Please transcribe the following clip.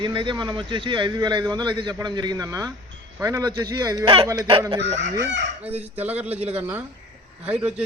దీన్ని అయితే మనం వచ్చేసి 5,500 అయితే చెప్పడం జరిగిందన్న. ఫైనల్ వచ్చేసి 5,000 రూపాయలు అయితే ఇవ్వడం జరుగుతుంది. ఇది తెల్లగట్ల జిలకన్న. హైట్ వచ్చేసి.